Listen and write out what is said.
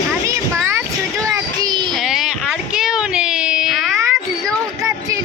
আমি মা ছোট আছি। হ্যাঁ, আর কেউ নেই। আর লোক আছে।